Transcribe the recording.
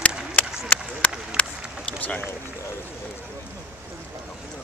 I'm sorry.